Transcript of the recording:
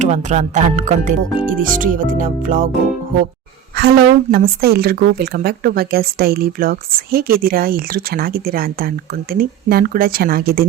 ಅಂತ ಅನ್ಕೊಂತೀನಿ. ಇದಿಷ್ಟು ಇವತ್ತಿನ vlog. Hope. Hello, ನಮಸ್ತೆ ಎಲ್ರಿಗೂ. Welcome back to Bhagya's Daily Vlogs. ಹೇಗಿದ್ದೀರಾ ಎಲ್ಲರೂ? ಚೆನ್ನಾಗಿದ್ದೀರಾ ಅಂತ ಅನ್ಕೊಂತೀನಿ. ನಾನು ಕೂಡ ಚೆನ್ನಾಗಿದ್ದೀನಿ.